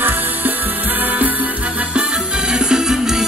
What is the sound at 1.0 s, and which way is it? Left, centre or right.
Music, right.